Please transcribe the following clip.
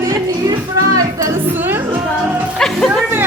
Airfry darısı.